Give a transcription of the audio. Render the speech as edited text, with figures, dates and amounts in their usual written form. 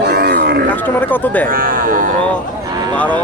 কাস্টমারে কত দেয়? 15, 12।